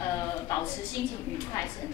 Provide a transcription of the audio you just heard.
保持心情愉快是很。